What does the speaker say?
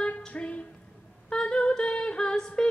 Tree. A new day has begun.